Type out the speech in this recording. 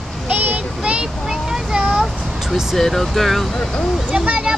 And wait with yourself. Twist little girl.